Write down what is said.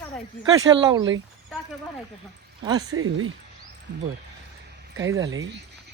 कशाला लावलंय? टाक्या भरायचं. असं आहे होय. बर, काय झालंय?